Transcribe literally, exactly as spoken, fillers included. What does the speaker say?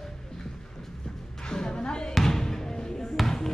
Seven up.